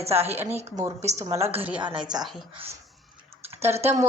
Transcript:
आहे आणि एक मोरपीस तुम्हाला घरी आणायचा आहे. तर त्या.